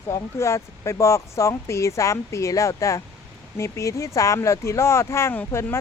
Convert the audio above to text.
สองเทื่อไปบอก2 ปี3 ปีแล้วแต่ นี่ปีที่3แล้วที่รอทางเพิ่นมา